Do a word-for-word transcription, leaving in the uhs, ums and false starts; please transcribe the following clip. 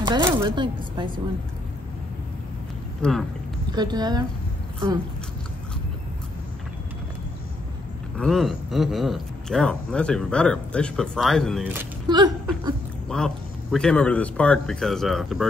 I bet I would like the spicy one. Mm. Good together? Mm. Mm, mm-hmm. Yeah, that's even better. They should put fries in these. Wow. We came over to this park because uh, the burger